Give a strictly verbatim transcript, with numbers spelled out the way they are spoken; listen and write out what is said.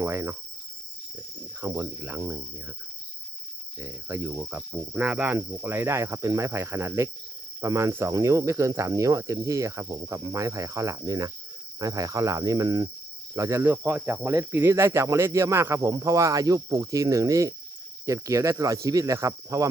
ไว้เนาะ ข้างบนอีกหลังหนึ่งเนี่ยฮะ เออก็อยู่กับปลูกหน้าบ้านปลูกอะไรได้ครับ เป็นไม้ไผ่ขนาดเล็กประมาณ สอง นิ้วไม่เกิน สาม นิ้วอะเต็มที่อะครับผมกับไม้ไผ่ข้าวหลามนี่นะไม้ไผ่ข้าวหลามนี่มันเราจะเลือกเพาะจากเมล็ดปีนี้ได้จากเมล็ดเยอะมากครับผมเพราะว่าอายุปลูกทีหนึ่งนี่เก็บเกี่ยวได้ตลอดชีวิตเลยครับเพราะว่า